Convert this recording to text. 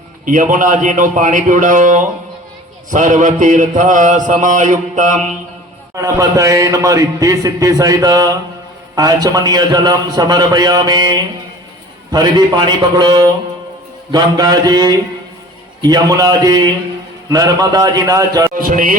યમુનાજીનું પાણી પીવડાવો. સર્વતીર્થ સમાયુક્તમ ગણપતય નમઃ. રિદ્ધિ સિદ્ધિ સહિત આચમનીય જલમ સમર્પયામિ. ફરીથી પાણી પકડો. ગંગાજી, યમુનાજી, નર્મદાજીના જળોષણી.